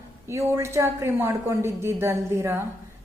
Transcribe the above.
ಇವಳ್ ಚಾಕ್ರಿ ಮಾಡ್ಕೊಂಡಿದ್ದಿದ್ದಲ್ದಿರ.